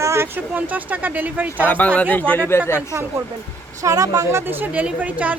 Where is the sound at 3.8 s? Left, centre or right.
Right.